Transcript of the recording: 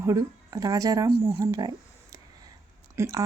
Rajaram Mohan Roy.